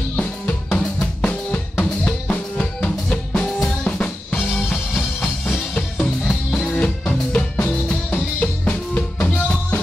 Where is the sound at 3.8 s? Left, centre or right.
Centre.